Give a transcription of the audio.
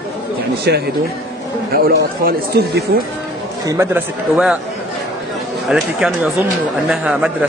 يعني شاهدوا هؤلاء الأطفال استهدفوا في مدرسة إيواء التي كانوا يظنوا أنها مدرسة.